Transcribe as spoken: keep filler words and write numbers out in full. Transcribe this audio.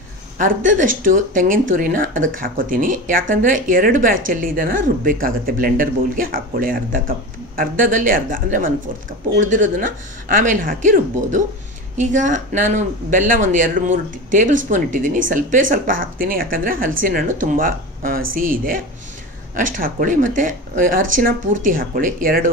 ಅರ್ಧದಷ್ಟು ತೆಂಗಿನ ತುರಿನ ಅದಕ್ಕೆ ಹಾಕೋತೀನಿ, ಯಾಕಂದರೆ ಎರಡು ಬ್ಯಾಚಲ್ಲಿ ಇದನ್ನು ರುಬ್ಬಬೇಕಾಗತ್ತೆ. ಬ್ಲೆಂಡರ್ ಬೌಲ್ಗೆ ಹಾಕ್ಕೊಳ್ಳಿ ಅರ್ಧ ಕಪ್, ಅರ್ಧದಲ್ಲಿ ಅರ್ಧ ಅಂದರೆ ಒನ್ ಫೋರ್ತ್ ಕಪ್ಪು, ಉಳಿದಿರೋದನ್ನು ಆಮೇಲೆ ಹಾಕಿ ರುಬ್ಬೋದು. ಈಗ ನಾನು ಬೆಲ್ಲ ಒಂದು ಎರಡು ಮೂರು ಟೇಬಲ್ ಸ್ಪೂನ್ ಇಟ್ಟಿದ್ದೀನಿ, ಸ್ವಲ್ಪ ಸ್ವಲ್ಪ ಹಾಕ್ತೀನಿ, ಯಾಕಂದರೆ ಹಲಸಿನ ಹಣ್ಣು ತುಂಬ ಸಿಹಿ ಇದೆ, ಅಷ್ಟು ಹಾಕ್ಕೊಳ್ಳಿ. ಮತ್ತು ಅರಿಶಿನ ಪೂರ್ತಿ ಹಾಕ್ಕೊಳ್ಳಿ, ಎರಡು.